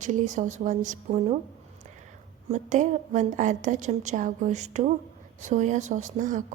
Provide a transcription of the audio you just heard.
Chilli sauce 1 spoon ಮತ್ತು ಒಂದು ಅರ್ಧ ಚಮಚ ಆಗುವಷ್ಟು ಸೋಯಾ ಸಾಸನ್ನ.